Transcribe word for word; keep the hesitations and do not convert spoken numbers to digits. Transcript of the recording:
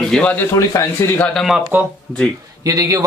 उसके बाद ये थोड़ी फैंसी दिखाता हूँ आपको। जी। ये देखिए।